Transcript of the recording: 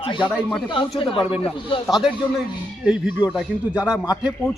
যারা এই মাঠে পৌঁছতে পারবেন না তাদের জন্য এই ভিডিওটা, কিন্তু যারা মাঠে পৌঁছ